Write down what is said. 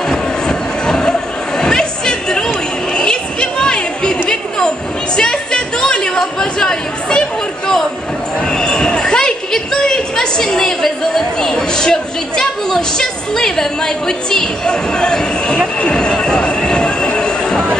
Ми щедруємо і співаємо під вікном. Щастя долі вам бажаю всім гуртом. Хай квітують ваші ниви золоті, щоб життя було щасливе в майбутті.